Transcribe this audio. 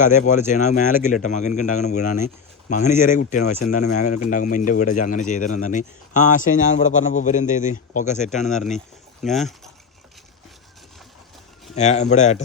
അതേപോലെ ചെയ്യണം. അത് മേലക്കില്ല കേട്ടോ, മകനക്ക് ഉണ്ടാക്കുന്ന വീടാണ്. മകന് ചെറിയ കുട്ടിയാണ്, പക്ഷെ എന്താണ് മേലൊക്കെ ഉണ്ടാക്കുമ്പോൾ എന്റെ വീട് അങ്ങനെ ചെയ്തിട്ടെന്ന് പറഞ്ഞ് ആ ആശയം ഞാൻ ഇവിടെ പറഞ്ഞപ്പോൾ ഇവരെന്ത് ചെയ്ത് ഓക്കെ സെറ്റാണെന്ന് പറഞ്ഞ്. ഇവിടെ ഏട്ടൻ.